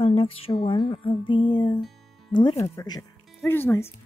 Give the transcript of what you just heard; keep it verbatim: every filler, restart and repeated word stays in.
An extra one of the uh, glitter version, which is nice.